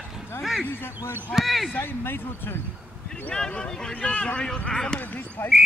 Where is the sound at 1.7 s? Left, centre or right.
Left.